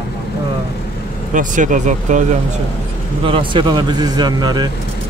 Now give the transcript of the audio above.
Hə. Rusiyada zadda, yəni ki. Bu da Rusiyadan da bizi izləyənləri.